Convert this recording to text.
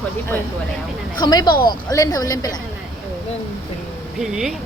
คนที่เปิดตัวแล้ว เขาไม่บอกเล่นเธอเล่นเป็นอะไร เล่นเป็นผี